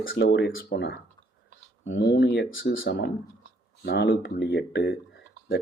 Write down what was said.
எக்ஸில் ஒரு எக்ஸ் போனால் 3 எக்ஸு சமம் 4.8. இந்த.